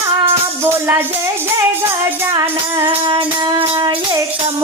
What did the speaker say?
बोला जय जय गजानन. एक.